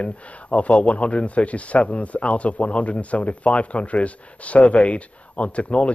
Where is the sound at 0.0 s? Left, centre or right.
Left.